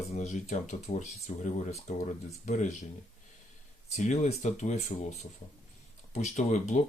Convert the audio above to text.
З життям та творчістю Григорія Сковороди, збережені. Вціліла й статуя філософа. Почтовий блок.